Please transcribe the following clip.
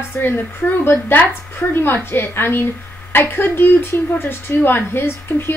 3 and the crew, but that's pretty much it. I mean, I could do Team Fortress 2 on his computer.